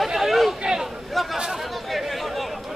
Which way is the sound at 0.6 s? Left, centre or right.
Right.